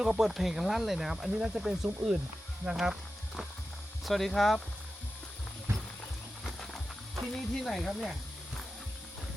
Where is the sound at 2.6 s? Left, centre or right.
Centre.